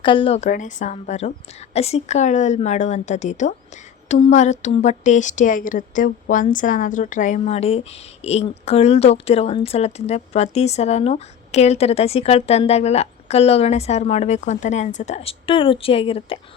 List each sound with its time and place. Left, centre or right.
0.0 s a woman's voice: left